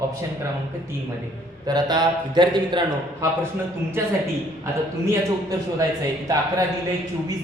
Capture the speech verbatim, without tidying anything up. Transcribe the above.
Option क्रमांक तीन मध्ये. तर आता विद्यार्थी मित्रांनो, हा प्रश्न तुमच्यासाठी. आता तुम्ही याचं उत्तर शोधायचं आहे. इथं अकरा दिलंय, चोवीस.